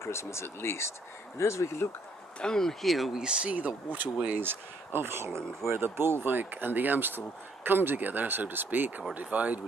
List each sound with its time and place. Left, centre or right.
0.0 s speech: left
2.4 s speech: centre
2.8 s speech: centre
3.2 s speech: centre